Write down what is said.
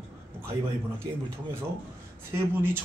뭐 가위바위보나 게임을 통해서 세 분이.